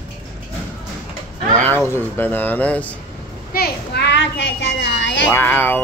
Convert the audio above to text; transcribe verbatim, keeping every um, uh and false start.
Wowzers, bananas. Hey, wow, Wow.